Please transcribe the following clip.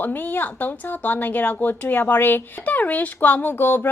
အမိအရအသုံးချသွားနိုင်ခဲ့တာကိုတွေ့ရပါတယ်။တက် reach ကွာမှုကို